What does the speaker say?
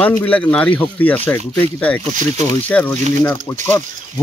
যিমানবিলাক নাৰী শক্তি আছে, গোটেইকেইটা একত্ৰিত হৈছে ৰজলিনাৰ পক্ষত।